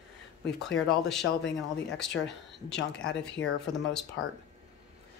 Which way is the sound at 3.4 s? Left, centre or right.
Left.